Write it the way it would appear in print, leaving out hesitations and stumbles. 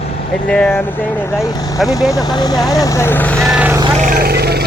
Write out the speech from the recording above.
એટલે અમે ત્રણે જઈ, અમે બે તો ખાલી હારે જ જઈ.